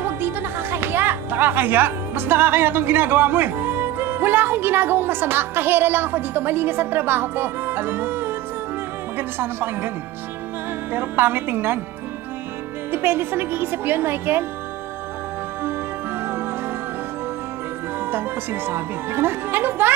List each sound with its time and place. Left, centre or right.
0.0 s a woman's voice: right
10.9 s a woman's voice: right
12.9 s a woman's voice: right
18.0 s a woman's voice: right